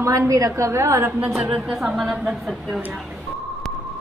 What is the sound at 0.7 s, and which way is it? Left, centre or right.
Speech, right.